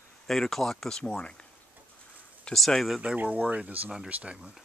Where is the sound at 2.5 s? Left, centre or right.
Centre.